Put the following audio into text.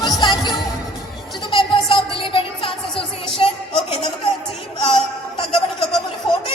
Thank you to the members of Dileep Fans Association. Okay, നമുക്ക് team തങ്കമണിക്കൊപ്പം ഒരു photo.